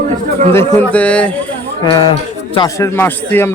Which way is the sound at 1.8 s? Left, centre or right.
Centre.